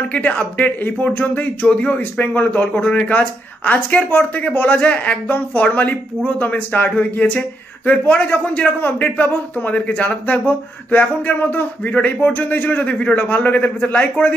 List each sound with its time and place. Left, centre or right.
0.1 s a man's voice: left